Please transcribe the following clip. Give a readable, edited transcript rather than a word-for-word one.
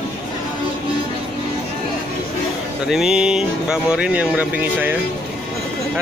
Saat ini Mbak Morin yang mendampingi saya.